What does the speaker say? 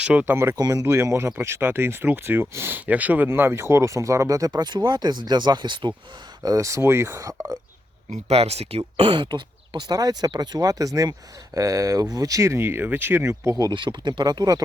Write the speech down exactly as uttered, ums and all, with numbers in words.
Що там рекомендує, можна прочитати інструкцію. Якщо ви навіть хорусом зараз будете працювати для захисту е, своїх е, персиків, то постарайтеся працювати з ним е, в вечірній, вечірню погоду, щоб температура.